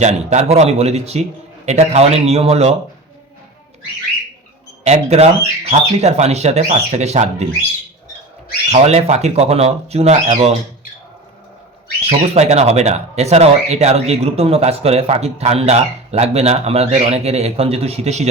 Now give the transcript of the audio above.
জানি, তারপরও আমি বলে দিচ্ছি। এটা খাওয়ানোর নিয়ম হলো 1 গ্রাম হাফ লিটার পানির সাথে 5 থেকে 7 দিন খাওয়ালে পাখির কখনো চুনা এবং সবুজ পায়খানা হবে না। এছাড়াও এটা আরও যে গুরুত্বপূর্ণ কাজ করে, পাখির ঠান্ডা লাগবে না। আমাদের অনেকের এখন যেহেতু শীতের সিজন।